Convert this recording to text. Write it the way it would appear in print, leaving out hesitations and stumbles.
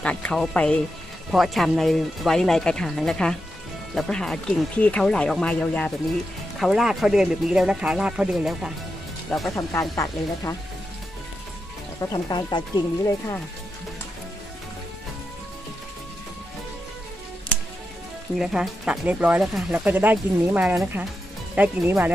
ตัดเขาไปเพาะชำไว้ในกระถางนะคะ เราก็หากิ่งที่เขาไหลออกมายาวๆแบบนี้เขาลากเขาเดินแบบนี้แล้วนะคะลากเขาเดินแล้วค่ะ เราก็ทำการตัดเลยนะคะ เราก็ทำการตัดกิ่งนี้เลยค่ะ นี่นะคะตัดเรียบร้อยแล้วค่ะเราก็จะได้กิ่งนี้มาแล้วนะคะได้กิ่งนี้มาแล้ว